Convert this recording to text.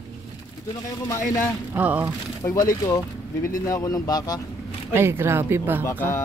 Ito na kayo kumain ha. Oo. Pagbalik ko, bibili na ako ng baka. Ay, grabe baka. Baka.